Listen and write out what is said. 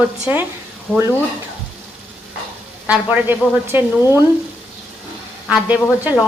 হচ্ছে হলুদ, তারপরে দেব হচ্ছে নুন, আর দেব হচ্ছে।